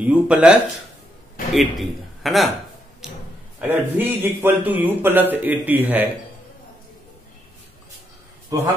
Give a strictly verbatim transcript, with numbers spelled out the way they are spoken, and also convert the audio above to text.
U plus A T है ना। अगर v is equal to u plus A T है तो हम।